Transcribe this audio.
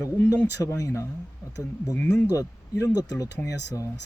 운동 처방이나 어떤 먹는 것 이런 것들로 통해서.